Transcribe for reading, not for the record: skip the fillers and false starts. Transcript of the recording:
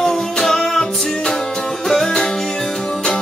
Want to hurt you.